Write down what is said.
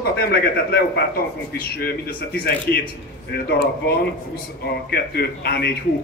Sokat emlegetett Leopard tankunk is mindössze 12 darab van, a 2 A4 Hu.